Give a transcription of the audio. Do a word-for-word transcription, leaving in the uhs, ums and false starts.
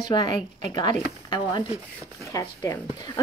That's why I, I got it. I want to catch them.